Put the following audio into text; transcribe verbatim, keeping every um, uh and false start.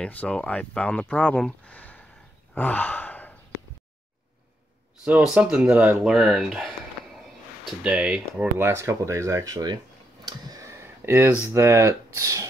So I found the problem. Ah. So something that I learned today, or the last couple of days actually, is that